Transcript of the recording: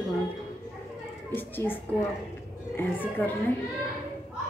बाद इस चीज़ को आप ऐसे कर लें।